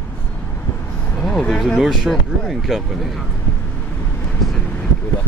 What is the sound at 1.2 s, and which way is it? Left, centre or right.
Speech, centre.